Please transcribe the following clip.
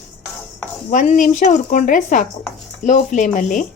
1 ನಿಮಿಷ ಹುರ್ಕೊಂಡ್ರೆ ಸಾಕು ಲೋ ಫ್ಲೇಮಲ್ಲಿ.